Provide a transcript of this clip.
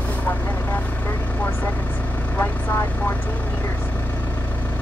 In 1 minute and 34 seconds, right side 14 meters.